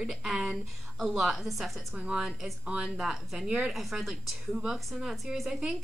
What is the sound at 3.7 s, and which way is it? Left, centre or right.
Speech, centre.